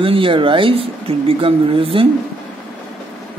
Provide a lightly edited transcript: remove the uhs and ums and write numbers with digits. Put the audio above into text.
Year rise to become resin.